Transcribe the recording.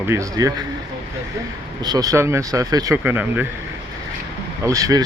Diye. Bu sosyal mesafe çok önemli. Alışveriş.